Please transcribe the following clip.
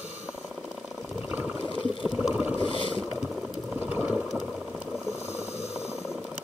(no speech)